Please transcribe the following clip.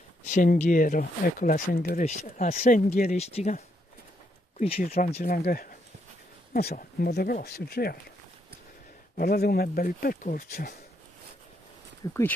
Sentiero, ecco la sentieristica. Qui ci transita anche, non so, il motocross, il trial. Guardate com'è bello il percorso. E qui.